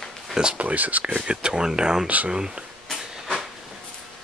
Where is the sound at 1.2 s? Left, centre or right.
Right.